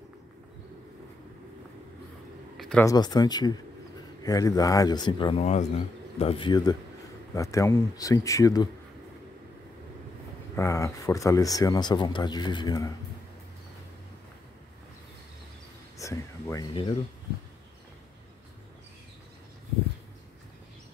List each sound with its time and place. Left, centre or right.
2.5 s a sound: centre
2.8 s speech: centre
10.5 s speech: centre
16.0 s speech: centre